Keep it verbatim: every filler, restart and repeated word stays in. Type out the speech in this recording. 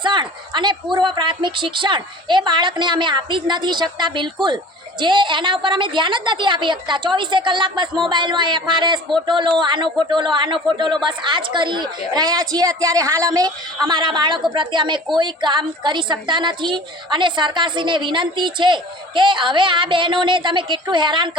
શિક્ષણ અને પૂર્વ પ્રાથમિક શિક્ષણ એ બાળકને અમે આપી જ નથી શકતા બિલકુલ. જે એના ઉપર અમે ધ્યાન જ નથી આપી શકતા. ચોવીસે કલાક બસ મોબાઈલમાં એફઆરએસ, ફોટો લો, આનો ફોટો લો, આનો ફોટો લો, બસ આ જ કરી રહ્યા છીએ અત્યારે હાલ. અમે અમારા બાળકો પ્રત્યે અમે કોઈ કામ કરી શકતા નથી અને સરકારશ્રીને વિનંતી છે કે હવે આ બહેનોને તમે કેટલું હેરાન.